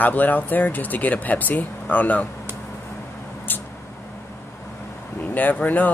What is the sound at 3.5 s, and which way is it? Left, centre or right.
Vehicle, left.